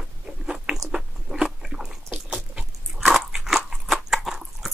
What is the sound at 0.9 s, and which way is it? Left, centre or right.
Biting, centre.